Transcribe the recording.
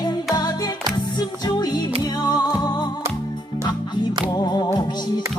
생각에 가슴 조이며 아낌없이.